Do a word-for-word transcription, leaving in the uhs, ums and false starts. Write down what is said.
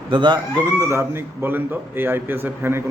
দাদা গোবিন্দ দা, আপনি বলেন তো এই আইপিএস এর ফ্যানে।